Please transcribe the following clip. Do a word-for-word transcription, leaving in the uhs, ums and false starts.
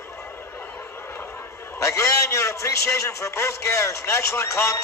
Again, your appreciation for both girls. An excellent contest.